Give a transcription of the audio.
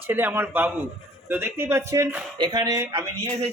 ছেলে, আমার বাবু। তো দেখতেই পাচ্ছেন এখানে আমি নিয়ে এসেছি।